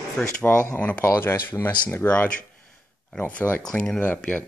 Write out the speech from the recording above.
First of all, I want to apologize for the mess in the garage. I don't feel like cleaning it up yet.